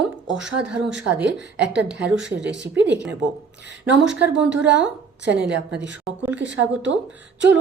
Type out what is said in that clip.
অসাধারণ স্বাদের একটা ঢ্যাঁড়সের রেসিপি দেখে নেব। নমস্কার বন্ধুরা, চ্যানেলে আপনাদের সকলকে স্বাগত। চলুন।